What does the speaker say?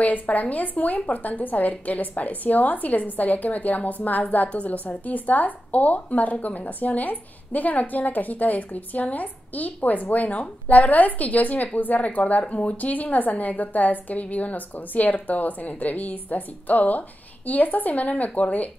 Pues para mí es muy importante saber qué les pareció, si les gustaría que metiéramos más datos de los artistas o más recomendaciones. Déjenlo aquí en la cajita de descripciones. Y pues bueno, la verdad es que yo sí me puse a recordar muchísimas anécdotas que he vivido en los conciertos, en entrevistas y todo. Y esta semana me acordé